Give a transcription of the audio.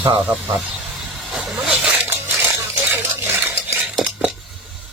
ข้าวครับผัด